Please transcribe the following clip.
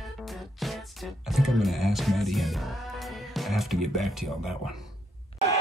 I think I'm going to ask Maddie and I have to get back to you on that one.